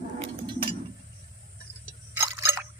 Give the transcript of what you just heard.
(no speech)